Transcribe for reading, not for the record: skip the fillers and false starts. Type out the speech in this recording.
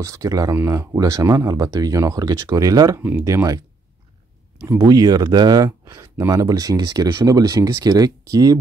O'z fikrlarimni ulashaman. Albatta videoni oxirigacha ko'ringlar. Demak, bu yerda nimani bilishingiz kerak? Shuni bilishingiz kerakki,